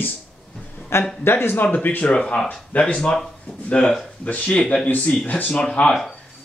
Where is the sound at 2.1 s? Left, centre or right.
Centre.